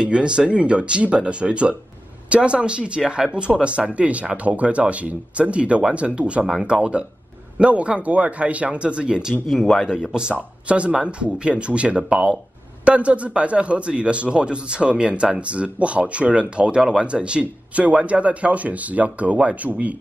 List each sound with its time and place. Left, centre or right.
0.0 s a man's voice: centre